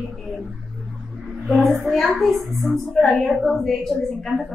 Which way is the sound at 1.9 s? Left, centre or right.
Centre.